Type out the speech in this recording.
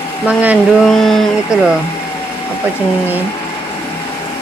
Mengandung itu loh, apa jenenge?